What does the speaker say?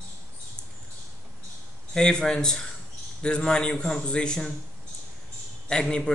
Hey friends, this is my new composition, Agni.